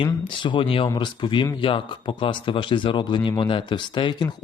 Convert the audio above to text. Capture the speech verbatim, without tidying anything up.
Сьогодні я вам розповім, як покласти ваші зароблені монети в стейкінг.